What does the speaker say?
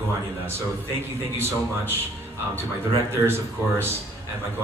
Nila. So thank you so much to my directors, of course, and my